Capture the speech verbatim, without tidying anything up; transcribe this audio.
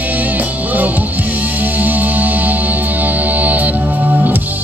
Probudí.